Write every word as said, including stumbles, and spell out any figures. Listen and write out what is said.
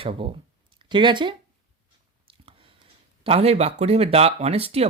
বসাবো, ঠিক আছে? তাহলে এই বাক্যটি হবে, the honesty.